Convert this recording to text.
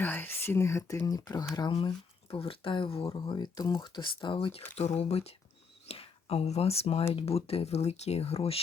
Всі негативні програми повертаю ворогові, тому хто ставить, хто робить, а у вас мають бути великі гроші.